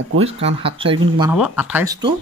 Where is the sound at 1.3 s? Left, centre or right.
Centre.